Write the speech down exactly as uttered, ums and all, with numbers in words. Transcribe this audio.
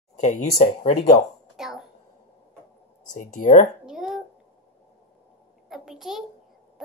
Okay, you say. Ready, go. Go. Say deer. You. A B G.